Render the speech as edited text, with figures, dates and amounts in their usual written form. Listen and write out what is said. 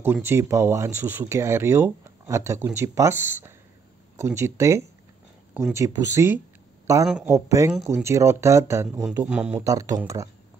Kunci bawaan Suzuki Aerio, ada kunci pas, kunci T, kunci busi, tang, obeng, kunci roda, dan untuk memutar dongkrak.